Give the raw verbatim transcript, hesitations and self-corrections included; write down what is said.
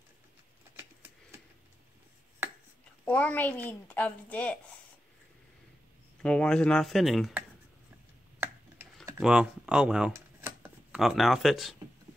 Or maybe of this. Well, why is it not fitting? Well, oh well. Oh, now it fits.